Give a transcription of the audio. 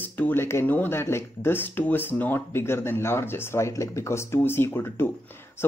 2, like I know that like this 2 is not bigger than largest, right? Like because 2 is equal to 2. So